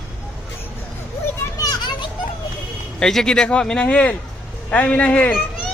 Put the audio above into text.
এই যে কি দেখো মিনাহিল, এই মিনাহিল।